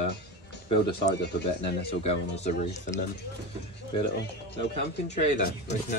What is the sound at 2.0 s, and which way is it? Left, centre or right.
Speech, left.